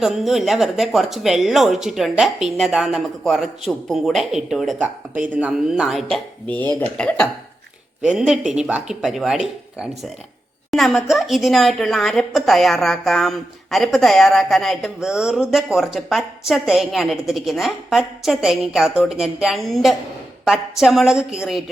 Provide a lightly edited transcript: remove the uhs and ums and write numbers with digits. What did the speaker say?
ഒന്നുമില്ല, വെറുതെ കുറച്ച് വെള്ളം ഒഴിച്ചിട്ടുണ്ട്. പിന്നെ ദാ നമുക്ക് കുറച്ച് ഉപ്പും കൂടെ ഇട്ട് കൊടുക്കാം. അപ്പോൾ ഇത് നന്നായിട്ട് വേകട്ടെ കേട്ടോ. വെന്തിട്ട് ഇനി ബാക്കി പരിപാടി കാണിച്ചു തരാം. നമുക്ക് ഇതിനായിട്ടുള്ള അരപ്പ് തയ്യാറാക്കാം. അരപ്പ് തയ്യാറാക്കാനായിട്ട് വെറുതെ കുറച്ച് പച്ച തേങ്ങയാണ് എടുത്തിരിക്കുന്നത്. പച്ച തേങ്ങയ്ക്കകത്തോട്ട് ഞാൻ 2 പച്ചമുളക് കീറിയിട്ടുണ്ട്.